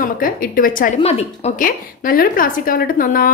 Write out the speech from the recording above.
നമുക്ക് ഇട്ട് വെച്ചാലും മതി. ഓക്കെ, നല്ലൊരു പ്ലാസ്റ്റിക് കവറിലിട്ട് നന്നായി.